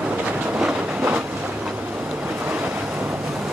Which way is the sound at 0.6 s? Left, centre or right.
Centre.